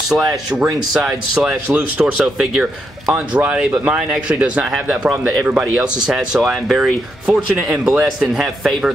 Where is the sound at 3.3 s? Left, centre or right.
Centre.